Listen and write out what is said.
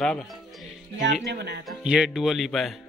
ये आपने बनाया था। ये डुआ लिपा है।